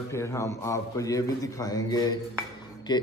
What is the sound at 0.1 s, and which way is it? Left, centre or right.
A man's voice, centre.